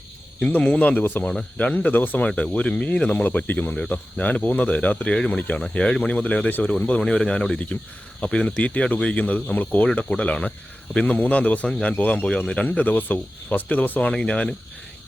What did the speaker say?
ഇന്ന് മൂന്നാം ദിവസമാണ്. 2 ദിവസമായിട്ട് ഒരു മീൻ നമ്മളെ പറ്റിക്കുന്നുണ്ട് കേട്ടോ. ഞാൻ പോകുന്നത് രാത്രി 7 മണിക്കാണ്. 7 മണി മുതൽ ഏകദേശം ഒരു 9 മണി വരെ ഞാനവിടെ ഇരിക്കും. അപ്പോൾ ഇതിന് തീറ്റയായിട്ട് ഉപയോഗിക്കുന്നത് നമ്മൾ കോഴിയുടെ കുടലാണ്. അപ്പോൾ ഇന്ന് മൂന്നാം ദിവസം ഞാൻ പോകാൻ പോയി. 2 ദിവസവും ഫസ്റ്റ് ദിവസമാണെങ്കിൽ ഞാൻ